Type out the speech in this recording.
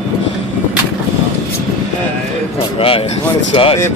All right, good size.